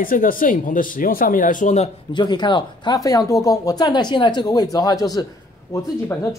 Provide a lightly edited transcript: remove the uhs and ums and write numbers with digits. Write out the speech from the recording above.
这个摄影棚的使用上面来说呢，你就可以看到它非常多功。我站在现在这个位置的话，就是我自己本身。